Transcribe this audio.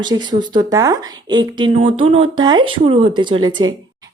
মানসিক সুস্থতা একটি নতুন অধ্যায় শুরু হতে চলেছে।